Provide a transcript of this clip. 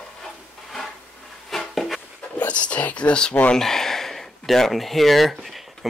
Let's take this one down here, and